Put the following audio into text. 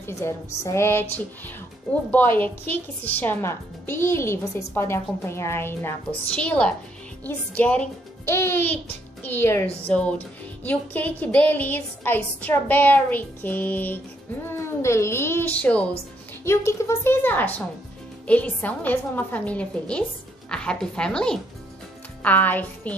Fizeram 7. O boy aqui, que se chama Billy, vocês podem acompanhar aí na apostila, is getting 8 years old. E o cake dele is a strawberry cake. Delicious! E o que que vocês acham? Eles são mesmo uma família feliz? A happy family? I think.